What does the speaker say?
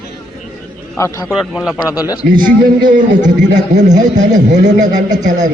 আর ঠাকুরহাট মোল্লাপাড়া দলের। মিশিগানকে বলবো, যদি না গোল হয় তাহলে হলো না গানটা চালাবে।